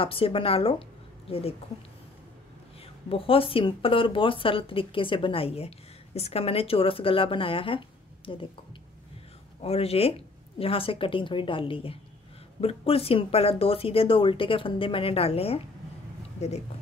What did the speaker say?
आपसे बना लो। ये देखो बहुत सिंपल और बहुत सरल तरीके से बनाई है। इसका मैंने चौरस गला बनाया है, ये देखो, और ये यहाँ से कटिंग थोड़ी डाल ली है, बिल्कुल सिंपल है। दो सीधे दो उल्टे के फंदे मैंने डाले हैं, ये देखो।